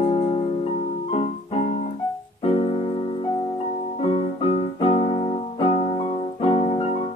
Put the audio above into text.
(no speech)